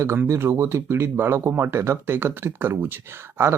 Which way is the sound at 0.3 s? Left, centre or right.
Right.